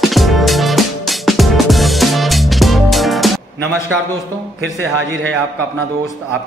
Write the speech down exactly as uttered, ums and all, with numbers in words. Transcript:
नमस्कार दोस्तों, फिर से हाजिर है आपका अपना दोस्त आप।